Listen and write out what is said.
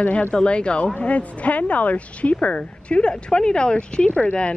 And they have the Lego, and it's $10 cheaper, $20 cheaper than